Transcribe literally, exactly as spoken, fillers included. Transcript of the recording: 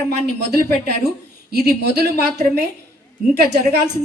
కార్యక్రమాన్ని మొదలు పెట్టారు. ఇది మొదలు మాత్రమే, ఇంకా జరగాల్సింది.